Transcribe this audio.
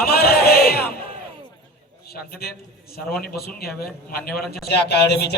शांततेत सर्वांनी बसून घ्यावे मान्यवरांच्या. अकॅडमीच्या.